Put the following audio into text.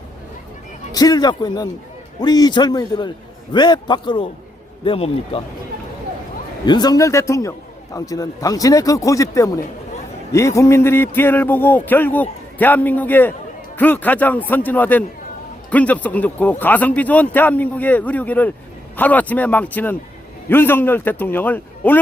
길을 잡고 있는 우리 이 젊은이들을 왜 밖으로 내몹니까? 윤석열 대통령, 당신은 당신의 그 고집 때문에 이 국민들이 피해를 보고 결국 대한민국의 그 가장 선진화된 근접성 좋고 가성비 좋은 대한민국의 의료계를 하루아침에 망치는 윤석열 대통령을 오늘.